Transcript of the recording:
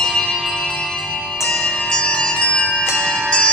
(no speech)